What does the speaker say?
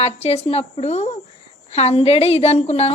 Start చేసినప్పుడు 100 ఇది అనుకున్నాను.